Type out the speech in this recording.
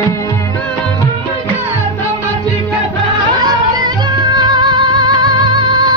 समझ के।